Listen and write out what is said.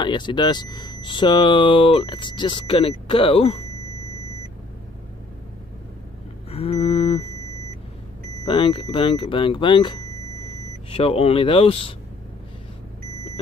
Yes, it does. So let's just gonna go. Bang, bang, bang, bang. Show only those.